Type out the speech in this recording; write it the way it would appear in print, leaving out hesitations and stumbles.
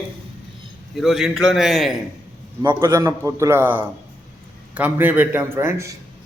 ఈరోజు ఇంట్లోనే మొక్కజొన్న పొత్తుల కంపెనీ పెట్టాం ఫ్రెండ్స్.